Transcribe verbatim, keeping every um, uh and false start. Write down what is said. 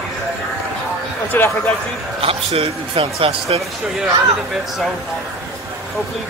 What do you reckon, Dempsey? Absolutely fantastic. I'm going to show you around in a bit, so hopefully.